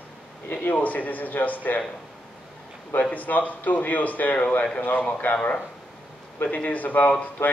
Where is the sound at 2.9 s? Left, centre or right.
Left.